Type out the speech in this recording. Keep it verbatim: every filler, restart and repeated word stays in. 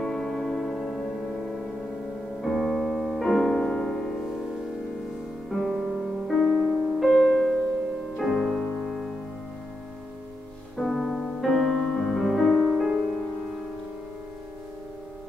(no speech)